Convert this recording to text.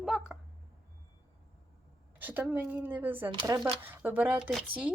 Собака. Що там мені не везе? Треба вибирати ті,